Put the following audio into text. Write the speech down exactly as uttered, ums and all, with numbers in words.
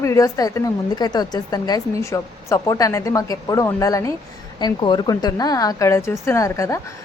వీడియోస్తో అయితే మేము ముందుకైతే వచ్చేస్తాను గైస్. మీ షాప్ సపోర్ట్ అనేది మాకు ఎప్పుడూ ఉండాలని నేను కోరుకుంటున్నా. అక్కడ చూస్తున్నారు కదా.